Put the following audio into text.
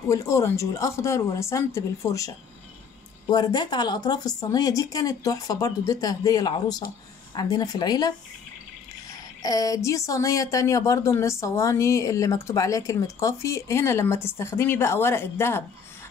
وال orange والاخضر، ورسمت بالفرشة وردات على أطراف الصينية. دي كانت تحفة برضو، اديتها هدية العروسة عندنا في العيلة. دي صينية تانية برضو من الصواني اللي مكتوب عليها كلمة coffee. هنا لما تستخدمي بقى ورق الذهب.